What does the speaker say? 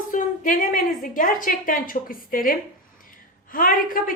Denemenizi gerçekten çok isterim. Harika bir